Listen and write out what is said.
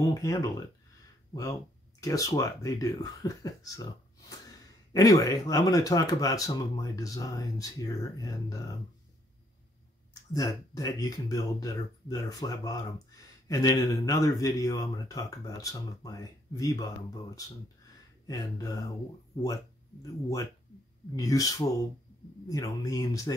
Won't handle it. Well, guess what? They do. So anyway, I'm going to talk about some of my designs here and that you can build that are flat bottom. And then in another video, I'm going to talk about some of my V-bottom boats and what useful, you know, means they